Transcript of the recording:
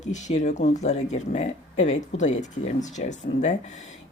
İş yeri ve konutlara girme. Evet, bu da yetkilerimiz içerisinde.